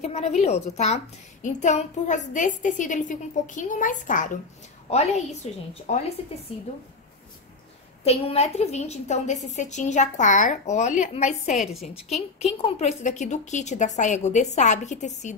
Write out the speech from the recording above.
Que é maravilhoso, tá? Então, por causa desse tecido, ele fica um pouquinho mais caro. Olha isso, gente. Olha esse tecido. Tem 1,20 m, então, desse cetim jacquard. Olha, mas sério, gente. Quem comprou isso daqui do kit da Saia Godê sabe que tecido.